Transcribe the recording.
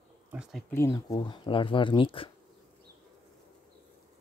Asta e plină cu larvar mic.